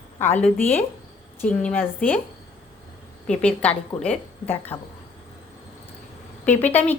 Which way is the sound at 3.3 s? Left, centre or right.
Centre.